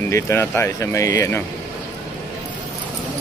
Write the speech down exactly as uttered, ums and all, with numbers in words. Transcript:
Dito na tayo sa may ano.